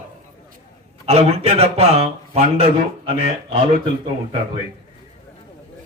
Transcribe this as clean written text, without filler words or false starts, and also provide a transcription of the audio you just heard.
అలా ఉంటే తప్ప పండదు అనే ఆలోచనతో ఉంటాడు రైతు.